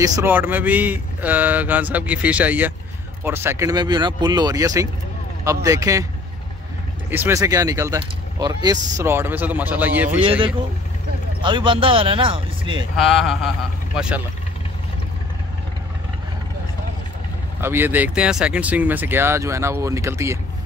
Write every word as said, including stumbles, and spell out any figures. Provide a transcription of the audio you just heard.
इस रॉड में भी खान साहब की फ़िश आई है और सेकंड में भी ना पुल हो रही है सिंग। अब देखें इसमें से क्या निकलता है। और इस रॉड में से तो माशाल्लाह ये फिश ये देखो अभी बंदा वाला ना इसलिए। हाँ हाँ हाँ हाँ माशाल्लाह। अब ये देखते हैं सेकंड स्विंग में से क्या जो है ना वो निकलती है।